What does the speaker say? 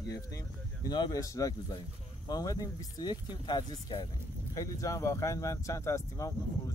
گرفتیم، اینا رو به اشتراک بذاریم. ما اومدیم 21 تیم تجهیز کردیم. خیلی جمع واقعا من چند تا از تیمام اون خروجی.